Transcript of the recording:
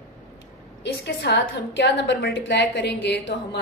इसके साथ हम क्या नंबर मल्टीप्लाई करेंगे तो हमारा।